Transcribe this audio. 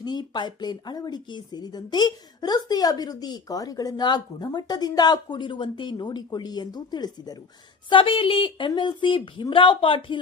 Pipeline ಅಳವಡಿಕೆ ಸೇರಿದಂತೆ ರಸ್ತೆ ಅಭಿವೃದ್ಧಿ ಕಾರ್ಯಗಳನ್ನು ಗುಣಮಟ್ಟದಿಂದ ಕೂಡಿರುವಂತೆ ನೋಡಿಕೊಳ್ಳಿ ಎಂದು ತಿಳಿಸಿದರು. ಸಭೆಯಲ್ಲಿ ಎಂಎಲ್ಸಿ ಭೀಮರಾವ್ ಪಾಟೀಲ್.